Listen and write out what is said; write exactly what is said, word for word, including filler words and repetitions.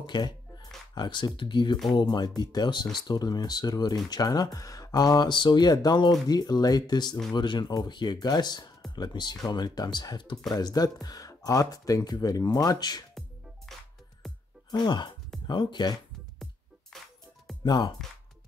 Okay, I accept to give you all my details and store them in server in China. Uh, so yeah, download the latest version over here, guys. Let me see how many times I have to press that. Add, thank you very much. Ah, okay. Now,